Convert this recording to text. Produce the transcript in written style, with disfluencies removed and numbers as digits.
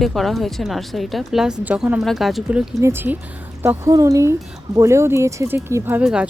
করা হয়েছে নার্সারিটা। প্লাস যখন আমরা গাছগুলো কিনেছি তখন উনি বলেও দিয়েছে যে কিভাবে গাছ।